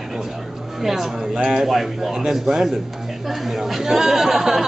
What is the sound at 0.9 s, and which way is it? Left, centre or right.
Speech, centre.